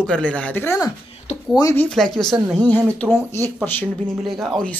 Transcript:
कर ले रहा है, देख रहे हैं ना। तो कोई भी फ्लैक्चुएशन नहीं है मित्रों, 1% भी नहीं मिलेगा। और इस